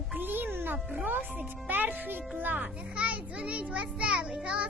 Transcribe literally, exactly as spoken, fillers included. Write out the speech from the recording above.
Уклінно просить перший клас. Нехай дзвонить веселий голос.